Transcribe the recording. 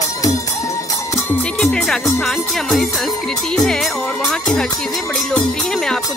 देखिए फ्रेंड, राजस्थान की हमारी संस्कृति है और वहाँ की हर चीज़ें बड़ी लोकप्रिय हैं। मैं आपको